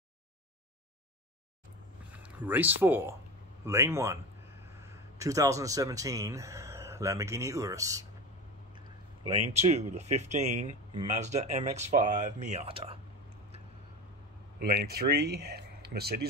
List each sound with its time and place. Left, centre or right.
2.1 s speech: centre
9.3 s speech: right
14.6 s speech: right